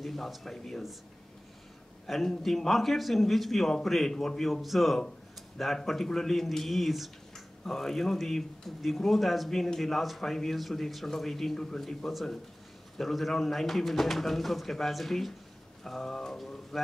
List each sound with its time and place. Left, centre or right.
0.0 s a man's voice: centre
2.0 s a man's voice: centre
7.3 s a man's voice: centre
11.5 s a man's voice: centre